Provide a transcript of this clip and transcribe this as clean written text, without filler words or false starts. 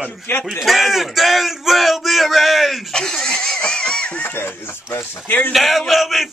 You get this. These things will be arranged. This guy is special. There will be.